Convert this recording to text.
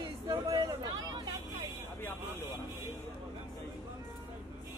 अभी आप लोग लो आराम।